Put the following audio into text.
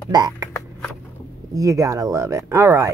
Back. You gotta love it. All right.